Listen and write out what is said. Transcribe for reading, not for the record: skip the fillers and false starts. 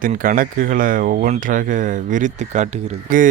கணக்குகளை ஒவ்வொன்றாக விரித்து காட்டுகிறது.